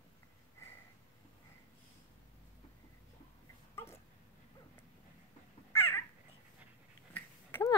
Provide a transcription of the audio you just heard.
Come